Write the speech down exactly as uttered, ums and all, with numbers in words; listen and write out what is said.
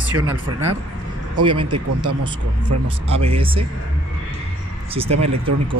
Al frenar, obviamente contamos con frenos A B S, sistema electrónico.